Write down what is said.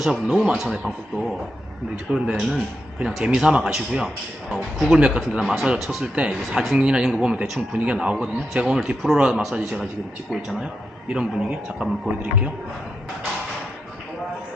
샵 너무 많잖아요, 방콕도. 근데 이제 그런 데는 그냥 재미삼아 가시고요. 구글맵 같은 데다 마사지 쳤을 때 이제 사진이나 이런 거 보면 대충 분위기가 나오거든요. 제가 오늘 디프로라 마사지 제가 지금 찍고 있잖아요. 이런 분위기 잠깐만 보여드릴게요.